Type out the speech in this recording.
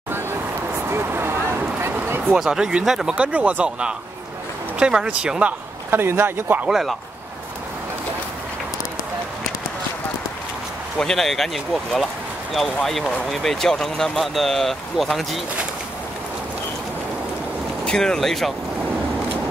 我操，这云彩怎么跟着我走呢？这边是晴的，看这云彩已经刮过来了。我现在也赶紧过河了，要不的话一会儿容易被叫成他妈的落汤鸡。听着这雷声。